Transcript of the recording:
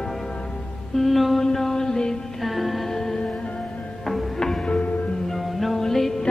Non ho l'età, non ho l'età.